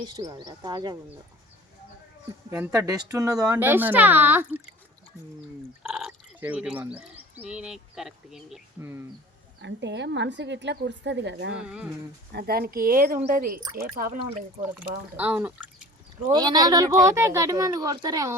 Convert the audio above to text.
Taste కాదురా, తాజాగా ఉందో. ఎంత డస్ట్ ఉన్నదో అంటున్నా నేను. చెవిటి మంద. నేనే కరెక్ట్గా. అంటే మనసుకి ఇట్లా కురుస్తుంది కదా, దానికి ఏది ఉండదు, ఏ ప్రాబ్లం ఉండదు, కూరకు బాగుంటుంది. అవును, రోజు ఏ 4 రోజులు పోతే గడి మంది కొడతారేమో.